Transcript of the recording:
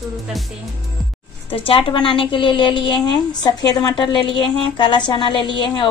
शुरू करते हैं। तो चाट बनाने के लिए ले लिए हैं सफ़ेद मटर ले लिए हैं, काला चना ले लिए हैं।